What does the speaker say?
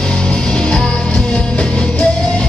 I can.